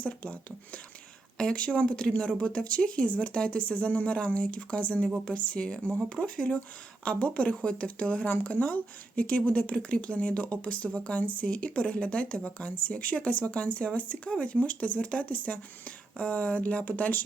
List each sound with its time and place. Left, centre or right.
0.0 s speech: left
1.5 s speech: left